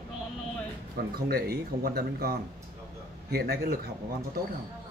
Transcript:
Con thôi. Còn không để ý, không quan tâm đến con. Hiện nay cái lực học của con có tốt không?